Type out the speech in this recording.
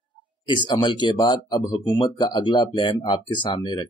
इस अमल के बाद अब हुकूमत का अगला प्लान आपके सामने रख।